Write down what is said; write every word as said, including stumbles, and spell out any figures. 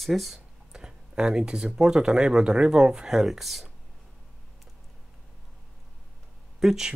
And it is important to enable the revolve helix. Pitch.